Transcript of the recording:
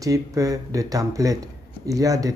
Types de templates. Il y a des